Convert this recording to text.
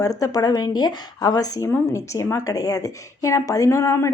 வருத்தப்பட வேண்டிய அவசியமும் நிச்சயமாக கிடையாது. ஏன்னா 11ஆம்.